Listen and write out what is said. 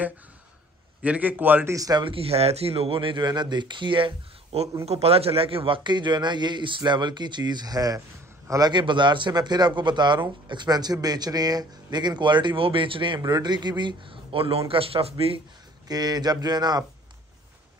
यानी कि क्वालिटी इस लेवल की है थी, लोगों ने जो है ना देखी है और उनको पता चला कि वाकई जो है ना ये इस लेवल की चीज़ है। हालांकि बाज़ार से मैं फिर आपको बता रहा हूँ एक्सपेंसिव बेच रहे हैं, लेकिन क्वालिटी वो बेच रहे हैं एम्ब्रॉयडरी की भी और लोन का स्टफ़ भी, कि जब जो है ना आप।